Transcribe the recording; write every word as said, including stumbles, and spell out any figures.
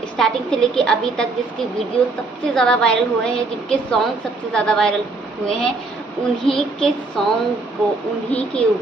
Starting से लेके अभी तक जिसके वीडियो सबसे ज़्यादा वायरल हुए हैं, जिनके सॉन्ग सबसे ज़्यादा वायरल हुए हैं, उन्हीं के सॉन्ग को, उन्हीं के।